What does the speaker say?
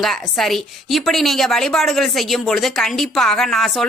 சரி, இப்படி நீங்க வழிபாடுகள் செய்யும் பொழுது கண்டிப்பாக நான் சொல்ல